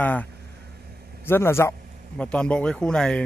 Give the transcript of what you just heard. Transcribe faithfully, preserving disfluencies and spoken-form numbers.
Rất là rộng và toàn bộ cái khu này.